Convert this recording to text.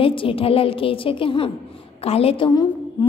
જેઠાલાલ કહે છે કે હા, કાલે તો હું.